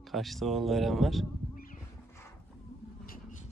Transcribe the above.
Karşıda oğul veren var.